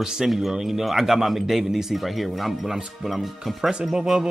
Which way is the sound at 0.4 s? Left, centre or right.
Centre.